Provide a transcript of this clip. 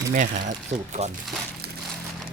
ให้แม่หาสูตรก่อน